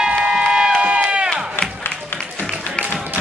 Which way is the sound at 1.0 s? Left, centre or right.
Centre.